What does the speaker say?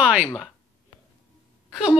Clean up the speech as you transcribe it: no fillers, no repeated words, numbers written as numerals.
Come